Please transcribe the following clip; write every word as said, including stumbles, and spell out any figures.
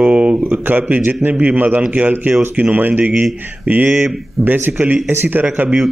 काफ़ी जितने भी मर्दान के हल्के हैं उसकी नुमाइंदगी ये बेसिकली इसी तरह का भी।